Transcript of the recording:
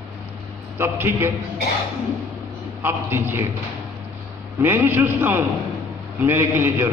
तब ठीक है, आप दीजिए। मैं नहीं सोचता हूँ मेरे के लिए जरूर।